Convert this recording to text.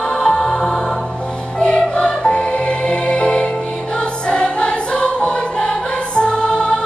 І блакитні до себе зовуть небеса.